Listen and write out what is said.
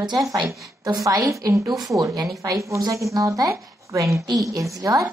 बचा है 5, तो 5 इंटू 4 यानी 5 4 कितना होता है 20 is your.